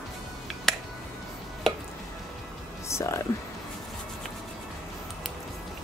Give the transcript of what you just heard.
So.